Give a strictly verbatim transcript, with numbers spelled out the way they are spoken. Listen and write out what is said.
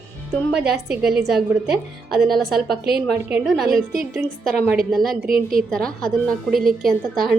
ತುಂಬ ಜಾಸ್ತಿ ಗಲೀಜಾಗ್ಬಿಡುತ್ತೆ. ಅದನ್ನೆಲ್ಲ ಸ್ವಲ್ಪ ಕ್ಲೀನ್ ಮಾಡ್ಕೊಂಡು ನಾನು ಹೆಲ್ತಿ ಡ್ರಿಂಕ್ಸ್ ಥರ ಮಾಡಿದ್ನಲ್ಲ, ಗ್ರೀನ್ ಟೀ ಥರ, ಅದನ್ನು ಕುಡಿಲಿಕ್ಕೆ ಅಂತ ತಗೊಂಡು.